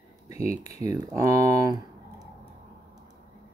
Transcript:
PQR.